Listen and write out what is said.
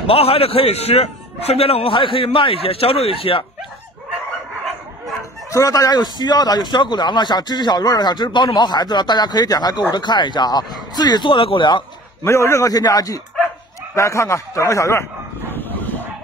毛孩子可以吃，顺便呢我们还可以卖一些，销售一些。所以说大家有需要的，有需要狗粮的，想支持小院的，想支持帮助毛孩子的，大家可以点开购物车看一下啊，自己做的狗粮，没有任何添加剂。来看看整个小院。